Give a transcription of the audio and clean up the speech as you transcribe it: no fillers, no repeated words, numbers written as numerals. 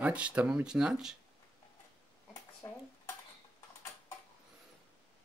Aç, tamam, içini aç. Açayım.